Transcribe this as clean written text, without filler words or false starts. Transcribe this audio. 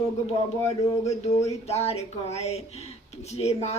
রোগ ভব রোগ দুই তার ক্ষয়। শ্রীমা।